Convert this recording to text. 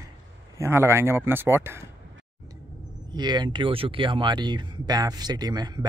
यहाँ लगाएंगे हम अपना स्पॉट। ये एंट्री हो चुकी है हमारी बैंफ सिटी में।